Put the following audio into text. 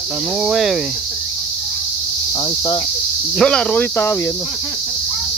La 9. Ahí está. Yo la Rodi estaba viendo.